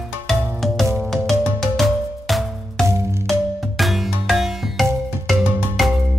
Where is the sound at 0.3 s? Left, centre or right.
Centre.